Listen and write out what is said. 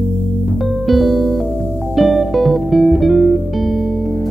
(no speech)